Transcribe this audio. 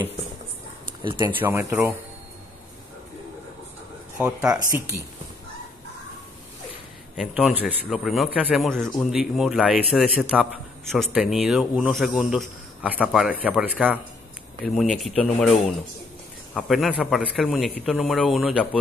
El tensiómetro J-Siki. Entonces, lo primero que hacemos es hundimos la S de setup sostenido unos segundos hasta para que aparezca el muñequito número 1. Apenas aparezca el muñequito número 1, ya